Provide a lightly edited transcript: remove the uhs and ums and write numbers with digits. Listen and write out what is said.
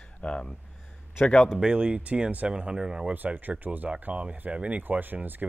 Check out the Baileigh TN700 on our website at tricktools.com. If you have any questions, give